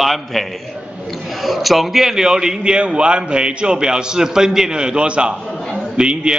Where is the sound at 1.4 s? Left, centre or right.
Centre.